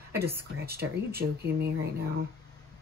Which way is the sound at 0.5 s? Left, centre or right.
Right.